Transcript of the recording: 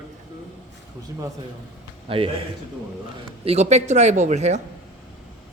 조심하세요. 아, 예. 할지도 몰라. 이거 backdrivable 해요?